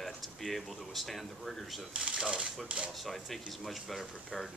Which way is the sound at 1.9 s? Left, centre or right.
Centre.